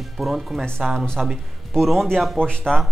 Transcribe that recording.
Por onde começar, não sabe por onde apostar.